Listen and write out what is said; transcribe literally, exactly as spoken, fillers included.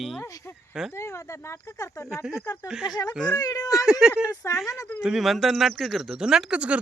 तुम्ही म्हणता नाटकं करतो, नाटकं करतो, कशाला करू व्हिडिओ आम्ही? सांगा ना तुम्ही. तुम्ही म्हणता नाटकं करतो, तर नाटकच करतो.